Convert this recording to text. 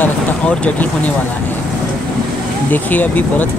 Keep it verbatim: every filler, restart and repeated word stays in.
रास्ता और जटिल होने वाला है। देखिए अभी परत।